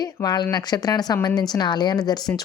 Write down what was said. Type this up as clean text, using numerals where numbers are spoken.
వాళ్ళ నక్షత్రానికి సంబంధించిన ఆలయాన్ని దర్శించుకుంటారు.